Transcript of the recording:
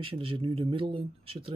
Er zit nu de middel in, zit erin.